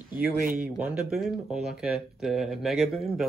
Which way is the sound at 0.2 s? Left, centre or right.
Right.